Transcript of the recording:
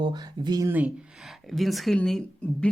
війни. Він схильний.